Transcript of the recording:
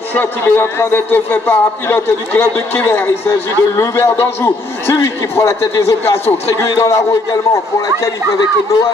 Shot, il est en train d'être fait par un pilote du club de Quévert. Il s'agit de Lubert d'Anjou. C'est lui qui prend la tête des opérations. Tréguier dans la roue également pour la qualif avec Noah.